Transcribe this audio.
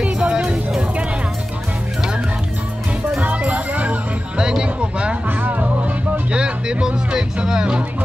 T-bone yung steak yun, ano? T-bone steak yun. Dining po ba? T-bone. Yeah, T-bone steak saka ano.